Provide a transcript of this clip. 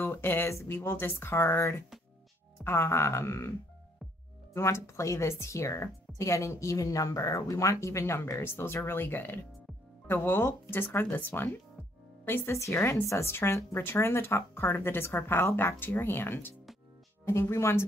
is we will discard, we want to play this here to get an even number. We want even numbers. Those are really good. So we'll discard this one. Place this here and says return the top card of the discard pile back to your hand. I think we want to